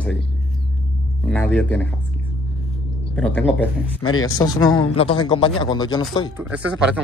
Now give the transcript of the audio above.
Sí. Nadie tiene huskies. Pero tengo peces. Mary, esos no te hacen compañía cuando yo no estoy. Este se parece.